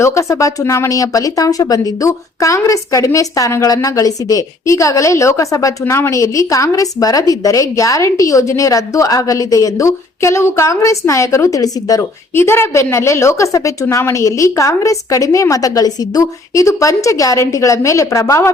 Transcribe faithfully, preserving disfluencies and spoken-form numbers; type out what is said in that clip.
ಲೋಕಸಭಾ ಚುನಾವಣೆಯ ಫಲಿತಾಂಶ ಬಂದಿದ್ದು, ಕಾಂಗ್ರೆಸ್ ಕಡಿಮೆ ಸ್ಥಾನಗಳನ್ನ ಗಳಿಸಿದೆ. ಈಗಾಗಲೇ ಲೋಕಸಭಾ ಚುನಾವಣೆಯಲ್ಲಿ ಕಾಂಗ್ರೆಸ್ ಬರದಿದ್ದರೆ ಗ್ಯಾರಂಟಿ ಯೋಜನೆ ರದ್ದು ಆಗಲಿದೆ ಎಂದು ಕೆಲವು ಕಾಂಗ್ರೆಸ್ ನಾಯಕರು ತಿಳಿಸಿದ್ದರು. ಇದರ ಬೆನ್ನಲ್ಲೇ ಲೋಕಸಭೆ ಚುನಾವಣೆಯಲ್ಲಿ ಕಾಂಗ್ರೆಸ್ ಕಡಿಮೆ ಮತ ಗಳಿಸಿದ್ದು, ಇದು ಪಂಚ ಗ್ಯಾರಂಟಿಗಳ ಮೇಲೆ ಪ್ರಭಾವ.